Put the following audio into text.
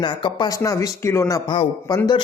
કપાસના 20 કિલોના ભાવ 15.